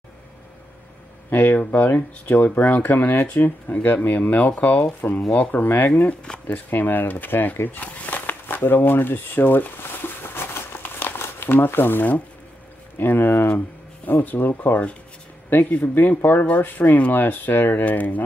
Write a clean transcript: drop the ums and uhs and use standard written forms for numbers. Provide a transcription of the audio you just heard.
Hey everybody, it's Joey Brown coming at you. I got me a mail call from Walker Magnet. This came out of the package, but I wanted to show it for my thumbnail. And oh, it's a little card. Thank you for being part of our stream last Saturday.